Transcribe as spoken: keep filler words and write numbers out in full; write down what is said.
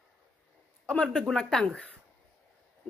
Omar dëggu nag tàng.